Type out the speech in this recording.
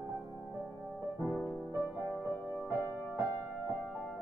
(no speech)